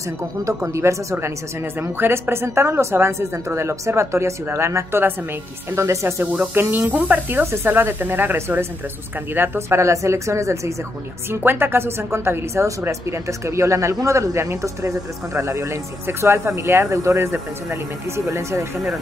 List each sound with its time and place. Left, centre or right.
0.4 s speech: right
6.9 s speech: right
7.5 s speech: right
9.8 s speech: right
11.4 s speech: right